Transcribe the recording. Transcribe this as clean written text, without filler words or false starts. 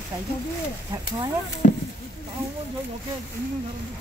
이게 좋아해? 나오면 저 옆에 있는 사람들.